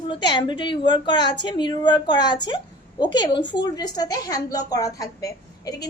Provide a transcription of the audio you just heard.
গুলোতে embroidery work করা আছে, মিরর ওয়ার্ক করা আছে। ওকে, এবং ফুল ড্রেসটাতে হ্যান্ড ব্লক করা থাকবে। এটা কিন্তু।